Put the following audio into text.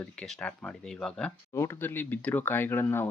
ಅದಕ್ಕೆ ಸ್ಟಾರ್ಟ್ ಮಾಡಿದೆ. ಇವಾಗ ತೋಟದಲ್ಲಿ ಬಿದ್ದಿರೋ ಕಾಯಿಗಳನ್ನು.